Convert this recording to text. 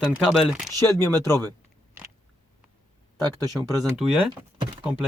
Ten kabel 7-metrowy. Tak to się prezentuje w komplecie.